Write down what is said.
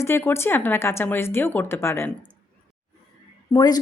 দিয়ে করছি, আপনারা কাঁচামরিচ দিয়েও করতে পারেন। মরিচ।